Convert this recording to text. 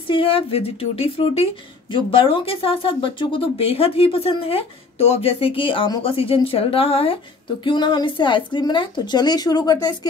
है with tutti frutti, जो बड़ों के साथ साथ बच्चों को तो बेहद ही पसंद है। तो अब जैसे कि आमों का सीजन चल रहा है तो क्यों ना हम इससे आइसक्रीम बनाएं। तो चलिए शुरू करते हैं इसके।